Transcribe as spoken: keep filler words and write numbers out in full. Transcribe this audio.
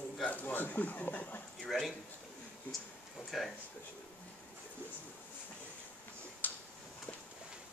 Got one. You ready? Okay.